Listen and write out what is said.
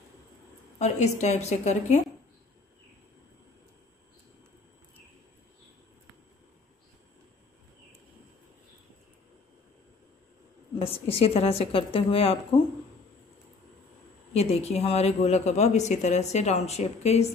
और इस टाइप से करके बस इसी तरह से करते हुए आपको ये देखिए हमारे गोला कबाब इसी तरह से राउंड शेप के।